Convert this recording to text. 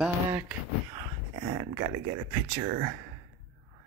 Back and gotta get a picture.